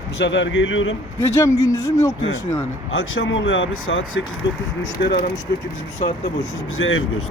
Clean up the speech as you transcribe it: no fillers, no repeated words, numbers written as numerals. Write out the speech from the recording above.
Bu sefer geliyorum. Gecem gündüzüm yok diyorsun yani. Akşam oluyor abi, saat 8-9 müşteri aramış, diyor ki biz bu saatte boşuz, bize ev göster.